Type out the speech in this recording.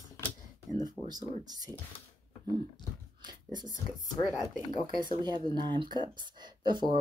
And the Four Swords is here. This is a good spread, I think. Okay, so we have the Nine of Cups, the Four